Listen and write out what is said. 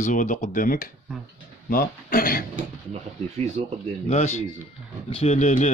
هذا قدامك. لا. أنا حطي فيزو قدامي. لاش؟ فيزو.